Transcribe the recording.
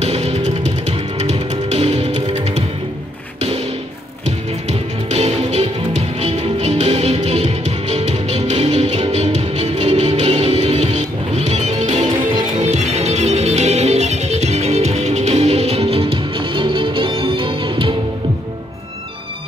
(no speech)